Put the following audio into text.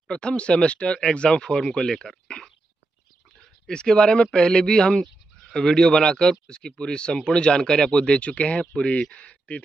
प्रथम semester exam form को लेकर। इसके बारे में पहले भी हम वीडियो बनाकर इसकी पूरी संपूर्ण जानकारी आपको दे चुके हैं, पूरी तिथि।